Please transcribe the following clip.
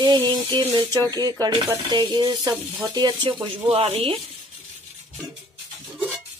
ये हींग की, मिर्चों की, कड़ी पत्ते की सब बहुत ही अच्छी खुशबू आ रही है।